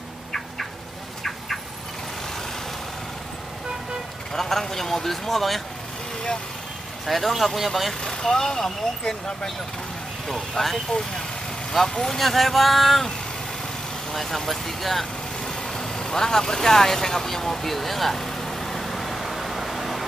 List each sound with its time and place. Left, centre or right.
4.3 s speech: centre
7.1 s speech: centre
8.0 s speech: centre
10.6 s speech: centre
14.1 s speech: centre
15.4 s vehicle: centre